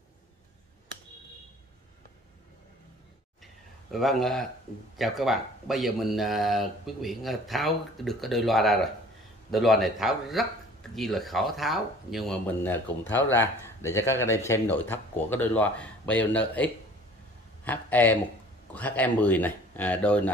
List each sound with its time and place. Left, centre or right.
3.9 s speech: centre